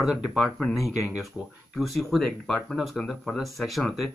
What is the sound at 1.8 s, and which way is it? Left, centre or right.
Speech, centre.